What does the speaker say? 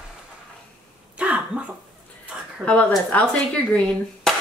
God, motherfucker. How about this? I'll take your green.